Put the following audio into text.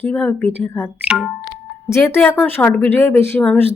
কিভাবে পিঠে খাচ্ছে। যেহেতু এখন শর্ট ভিডিওই বেশি মানুষ।